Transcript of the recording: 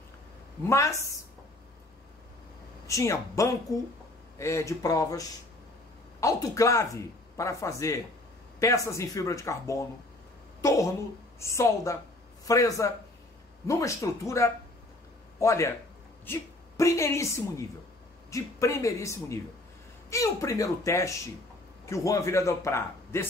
Mas tinha banco de provas, autoclave para fazer peças em fibra de carbono, torno, solda, fresa, numa estrutura, olha, de primeiríssimo nível, de primeiríssimo nível. E o primeiro teste que o Juan Villadelprat